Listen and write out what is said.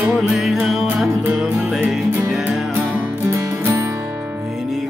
Orleans, how I'd love to lay you down. Many.